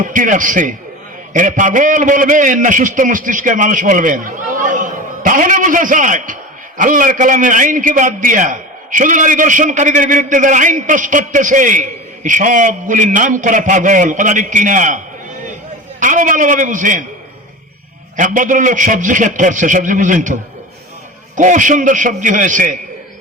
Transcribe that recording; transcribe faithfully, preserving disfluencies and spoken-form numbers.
লোকটি রাখছে, এরা পাগল বলবেন না সুস্থ মস্তিষ্কের মানুষ বলবেন? তাহলে বোঝা যায় আল্লাহর কালামের আইনকে বাদ দিয়া শুধু নারী দর্শনকারীদের বিরুদ্ধে যারা আইন পাশ করতেছে, এই সবগুলির নাম করা পাগল। কথা ঠিক কিনা? আরো ভালোভাবে বুঝেন, এক ভদ্রলোক সবজি ক্ষেত করছে, সবজি বুঝেন তো, খুব সুন্দর সবজি হয়েছে।